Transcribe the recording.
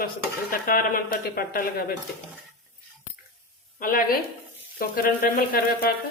వస్తుంది, ఇంత కారం అంతటి పట్టాలి కాబట్టి. అలాగే ఒక 2 రెమ్మలు కరివేపాకు.